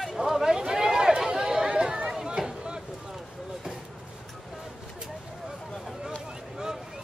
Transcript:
Oh, right there!